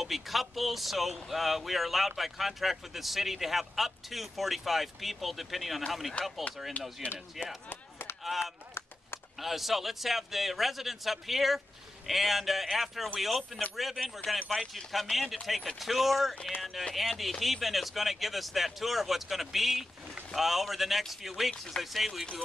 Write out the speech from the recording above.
Be couples, so we are allowed by contract with the city to have up to 45 people, depending on how many couples are in those units. Yeah. So let's have the residents up here, and after we open the ribbon, we're going to invite you to come in to take a tour, and Andy Heben is going to give us that tour of what's going to be over the next few weeks. As I say, we will